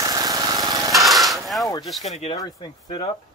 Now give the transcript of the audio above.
Right now we're just going to get everything fit up.